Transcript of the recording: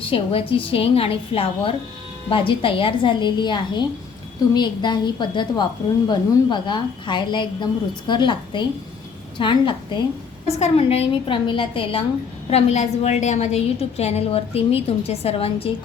शेवग्याची शेंग आणि फ्लावर भाजी तयार झालेली आहे. तुम्ही एकदा ही पद्धत वापरून बनवून बघा, खायला एकदम रुचकर लागते, छान लागते. नमस्कार मंडळी, मी प्रमिला तेलंग, प्रमिलाज वर्ल्ड या माझ्या यूट्यूब चॅनलवरती मी तुमचे सर्वांचे.